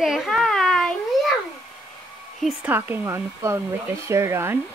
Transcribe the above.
Say hi. He's talking on the phone with the shirt on.